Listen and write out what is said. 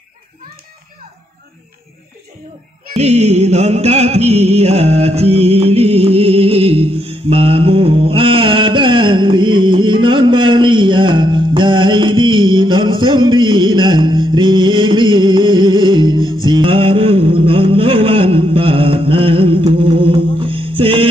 Non kathia chili, mamu abang ri non balia, jai di non sumri nang ri ri, si aru non lowan pat nangpo. Se.